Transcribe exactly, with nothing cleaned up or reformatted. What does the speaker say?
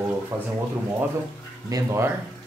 Vou fazer um outro móvel menor.